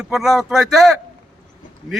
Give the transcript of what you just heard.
పునరావృతం అయితే.